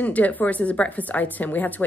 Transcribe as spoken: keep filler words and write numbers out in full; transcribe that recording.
Didn't do it for us as a breakfast item. We had to wait.